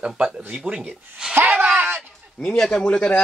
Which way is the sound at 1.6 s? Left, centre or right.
Right.